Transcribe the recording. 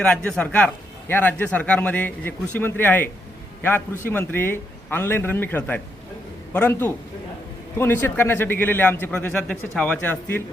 राज्य सरकार, या राज्य सरकारमध्ये जे कृषीमंत्री आहे, ह्या कृषीमंत्री ऑनलाईन रम्मी खेळत आहेत, परंतु तो निषेध करण्यासाठी गेलेले आमचे प्रदेशाध्यक्ष छावाचे असतील.